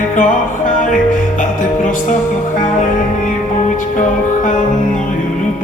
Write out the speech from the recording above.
Кохай, а ти просто кохай і будь коханою.